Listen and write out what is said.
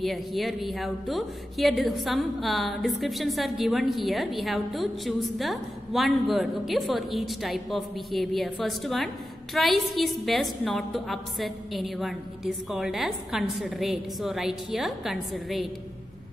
Here we have to, here some descriptions are given here. We have to choose the one word, okay, for each type of behavior. First one, tries his best not to upset anyone. It is called as considerate. So right here, considerate.